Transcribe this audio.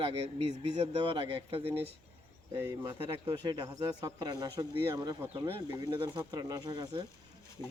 আগে বীজ বীজের দেওয়ার আগে একটা জিনিস এই মাথায় রাখতে হবে, সেটা হচ্ছে ছত্রাকনাশক দিয়ে আমরা প্রথমে বিভিন্ন ধরনের ছত্রাকনাশক আছে।